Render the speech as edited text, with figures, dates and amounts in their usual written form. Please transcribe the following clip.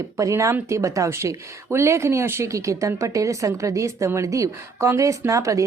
પરિણામ તે બતાવશે. ઉલ્લેખનીય છે કે કેતન પટેલ સંઘ પ્રદેશ દમણ દીવ કોંગ્રેસના પ્રદેશ.